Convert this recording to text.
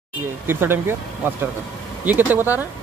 ये 63 ampere master का। ये कितने बता रहे हैं?